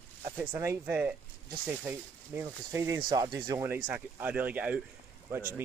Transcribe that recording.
If it's a night that, just say, mainly because Friday and Saturday's the only nights I really get out, which